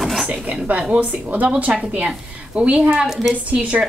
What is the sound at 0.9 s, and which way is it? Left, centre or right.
Speech, right.